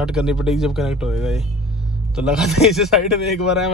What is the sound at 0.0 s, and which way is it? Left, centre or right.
A man's voice, centre.